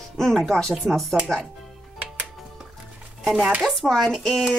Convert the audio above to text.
Oh my gosh, that smells so good. And now this one is